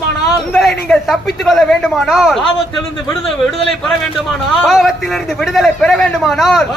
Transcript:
உங்களை நீங்கள் தப்பித்துக் கொள்ள வேண்டுமானால், பாவத்திலிருந்து விடுதலை பெற வேண்டுமானால், பாவத்திலிருந்து விடுதலை பெற வேண்டுமானால்.